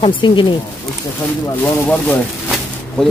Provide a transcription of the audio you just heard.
50 جنيه. بص يا فندم ألوانه برضه اهي. خد.